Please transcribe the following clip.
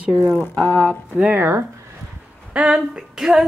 Material up there. And because